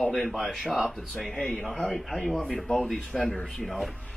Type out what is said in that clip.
Called in by a shop that's saying, hey, you know, how you want me to bow these fenders, you know?